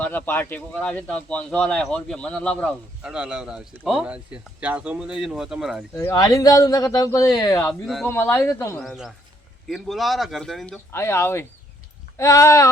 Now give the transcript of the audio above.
પાર ટેકો કરાવશે ને તમે 500 લાય, 100 રૂપિયા મને લવરાવજો. અડો લવરાવશે. હો? તમને આલશે. 400 માં લઈ જઈને હો તમને આલશે. આલીને દાદુ, નકર તમે પછી આ બીજું કોમ હલાવ્યું ને તમે. ના ના, એને બોલાવો ઘર ધણીને તો. આય આવે, એ આ.